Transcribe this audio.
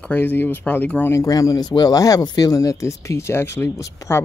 Crazy, it was probably grown in Grambling as well. I have a feeling that this peach actually was probably